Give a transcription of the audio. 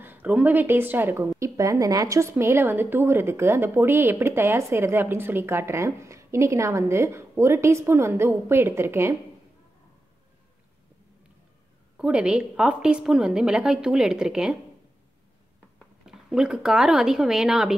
ரொம்பவே டேஸ்ட்டாக இருக்கும். இப்போ அந்த நேச்சோஸ் மேலே வந்து தூவுறதுக்கு அந்த பொடியை எப்படி தயார் செய்கிறது அப்படின்னு சொல்லி காட்டுறேன். இன்றைக்கி நான் வந்து 1 டீஸ்பூன் வந்து உப்பு எடுத்திருக்கேன். கூடவே 1/2 டீஸ்பூன் வந்து மிளகாய் தூள் எடுத்திருக்கேன். உங்களுக்கு காரம் அதிகம் வேணாம்.